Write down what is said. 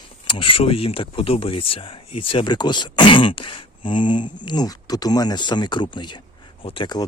Що їм так подобається? І цей абрикос, ну, тут у мене самий крупний. От як.